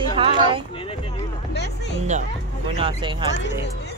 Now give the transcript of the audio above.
Hi. No, we're not saying hi today.